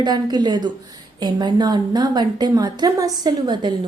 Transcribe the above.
లేదు. ఏమైనా అన్నావంటే మాత్రం అస్సలు వదలను.